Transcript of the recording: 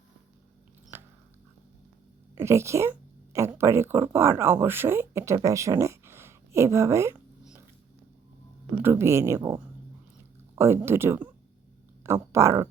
রেখে একবারই করব। আর অবশ্যই এটা বেসনে এইভাবে ডুবিয়ে নেব ওই দুটো পাউরুটি।